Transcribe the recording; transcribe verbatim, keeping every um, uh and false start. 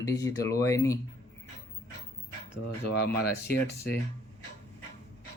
Digital હોય નહીં. તો જો આ મારા શેઠ છે.